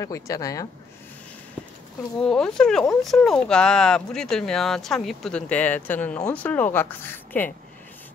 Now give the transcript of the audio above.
살고 있잖아요. 그리고 온슬로우가 물이 들면 참 이쁘던데 저는 온슬로우가 그렇게.